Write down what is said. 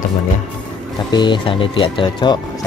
Teman ya. Tapi seandainya tidak cocok,